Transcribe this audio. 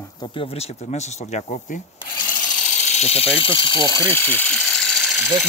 Το οποίο βρίσκεται μέσα στο διακόπτη και σε περίπτωση που ο χρήστης δεν